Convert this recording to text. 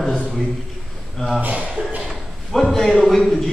This week. What day of the week did